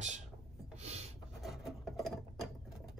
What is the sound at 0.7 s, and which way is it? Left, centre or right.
Rub, right.